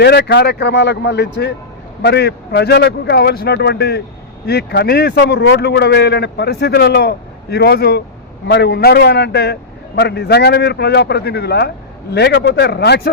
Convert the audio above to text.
వేరే కార్యక్రమాలకు మళ్లించి మరి ప్రజలకు కావలసినటువంటి ఈ కనీసం రోడ్లు కూడా వేయలేని పరిస్థితులలో ఈరోజు మరి ఉన్నారు అని అంటే మరి నిజంగానే మీరు ప్రజాప్రతినిధులా లేకపోతే రాక్షస?